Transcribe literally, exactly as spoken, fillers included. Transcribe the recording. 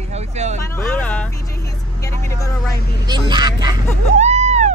How we feeling? Final hours in Fiji, he's getting me to go to a Ryan Beatty concert.